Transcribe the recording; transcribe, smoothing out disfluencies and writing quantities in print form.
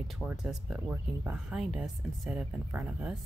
Towards us, but working behind us instead of in front of us.